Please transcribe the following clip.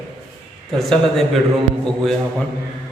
तर चला, ते बेडरूम बघूया आपण.